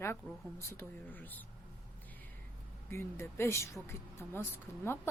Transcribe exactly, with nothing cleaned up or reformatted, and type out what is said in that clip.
Ruhumuzu doyururuz. Günde beş vakit namaz kılmakla.